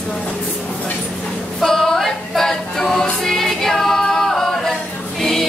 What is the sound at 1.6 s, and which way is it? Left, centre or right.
Music, centre.